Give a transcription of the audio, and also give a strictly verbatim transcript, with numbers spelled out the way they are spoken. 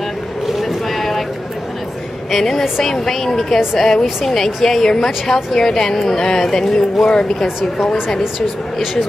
Uh, that's why I like to play tennis. And in the same vein, because uh, we've seen like, yeah, you're much healthier than uh, than you were, because you've always had issues issues.